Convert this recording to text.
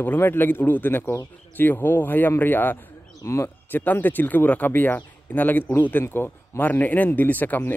Development lagid udu tene ko, chi Ho hayam reya chetan te chilke bu rakabeya, ena lagid udu ten ko, mar ne nen dili sakam ne.